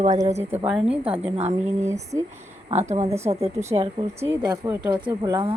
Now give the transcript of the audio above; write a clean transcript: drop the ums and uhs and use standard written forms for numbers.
বাজারে যেতে পারেনি, তার জন্য আমি নিয়ে এসেছি আর তোমাদের সাথে একটু শেয়ার করছি। দেখো এটা হচ্ছে ভোলা।